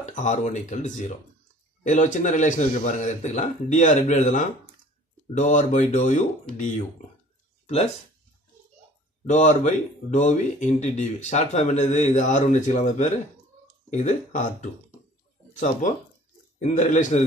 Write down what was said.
R1 equal to 0. இதில் ஒரு சின்ன ரிலேஷன் இருக்குது பாருங்கள், அதை எடுத்துக்கலாம். டிஆர் எப்படி எழுதலாம்? Doh R by doh u du plus doh R by doh v into dv. Short form என்னது? இது R1 வச்சுக்கலாம் பேர், இது R2. So அப்போது இந்த ரிலேஷன்.